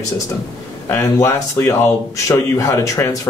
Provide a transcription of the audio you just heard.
System. And lastly, I'll show you how to transfer